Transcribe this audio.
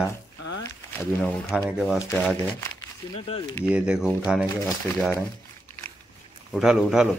अभी ना उठाने के वास्ते आ गए। ये देखो उठाने के वास्ते जा रहे हैं। उठा लो उठा लो।